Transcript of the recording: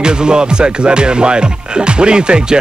He was a little upset because I didn't invite him. What do you think, Jerry?